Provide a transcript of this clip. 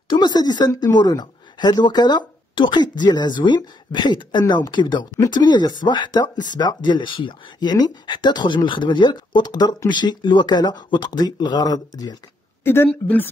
ثم سادسا المرونة، هذه الوكالة التوقيت ديالها زوين بحيث انهم كيبداو من 8 ديال الصباح حتى ل 7 ديال العشية، يعني حتى تخرج من الخدمة ديالك وتقدر تمشي للوكاله وتقضي الغرض ديالك. إذا بالنسبة.